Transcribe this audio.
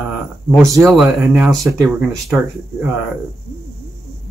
Mozilla announced that they were going to start